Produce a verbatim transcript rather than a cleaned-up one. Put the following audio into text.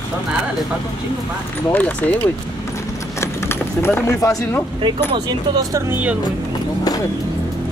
No, nada, le falta un chingo más. No, ya sé, güey. Se me hace muy fácil, ¿no? Trae como ciento dos tornillos, güey. No mames.